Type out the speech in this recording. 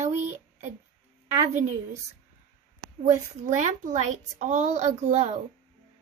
Snowy avenues, with lamplights all aglow.